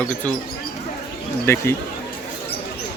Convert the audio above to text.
কিছু দেখি।